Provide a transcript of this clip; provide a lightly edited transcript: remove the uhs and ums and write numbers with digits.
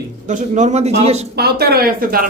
দর্শক, নর্মাদি জিজ্ঞেস পাও তেরো হয়ে গেছে, দাঁড়ান।